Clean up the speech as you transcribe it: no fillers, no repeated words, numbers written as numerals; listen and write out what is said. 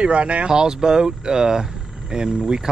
Right now. Paul's boat, and we